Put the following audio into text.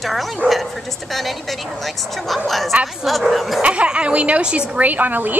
Darling pet for just about anybody who likes Chihuahuas. Absolutely. I love them. And we know she's great on a leash.